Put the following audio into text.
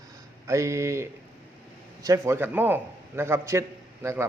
ไอ ใช้ฝอยขัดหม้อนะครับ เช็ดนะครับ